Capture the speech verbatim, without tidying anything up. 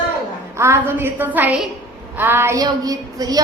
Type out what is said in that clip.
अजून इथंच आहे. आ, योगी.